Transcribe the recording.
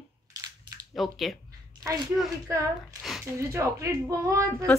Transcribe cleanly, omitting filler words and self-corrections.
Okay. Thank you Avika, मुझे chocolate बहुत।